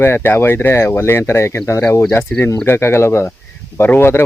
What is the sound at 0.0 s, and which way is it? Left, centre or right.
Speech, left.